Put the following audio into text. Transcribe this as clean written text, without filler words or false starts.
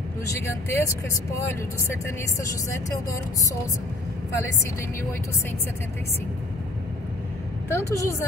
Do gigantesco espólio do sertanista José Teodoro de Souza, falecido em 1875. Tanto José